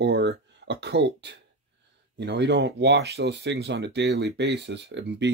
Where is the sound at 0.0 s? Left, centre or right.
Right.